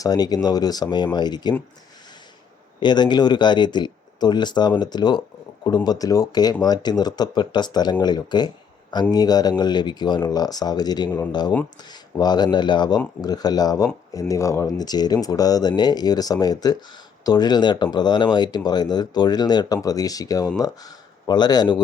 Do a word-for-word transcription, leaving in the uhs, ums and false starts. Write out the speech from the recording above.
അവസാനിക്കുന്ന ഒരു സമയമായിരിക്കും. ഏതെങ്കിലും ഒരു കാര്യത്തിൽ തൊഴിൽ സ്ഥാപനത്തിലോ കുടുംബത്തിലോ ഒക്കെ മാറ്റി നിർത്തപ്പെട്ട സ്ഥലങ്ങളിലൊക്കെ അംഗീകാരങ്ങൾ ലഭിക്കുവാനുള്ള സാഹചര്യങ്ങളുണ്ടാകും. വാഹന ലാഭം, ഗൃഹലാഭം എന്നിവ വന്നു ചേരും. കൂടാതെ തന്നെ ഈ ഒരു സമയത്ത് തൊഴിൽ നേട്ടം, പ്രധാനമായിട്ടും പറയുന്നത് തൊഴിൽ നേട്ടം പ്രതീക്ഷിക്കാവുന്ന വളരെ അനുകൂല.